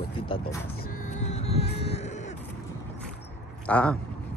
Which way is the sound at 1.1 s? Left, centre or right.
Centre.